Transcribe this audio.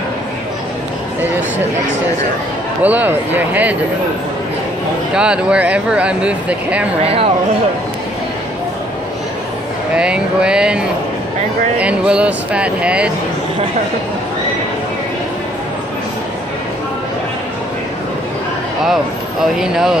They just sit next to each other. Willow, your head. God, wherever I move the camera. I know. Penguin. Penguin. And Willow's fat head. Oh, he knows.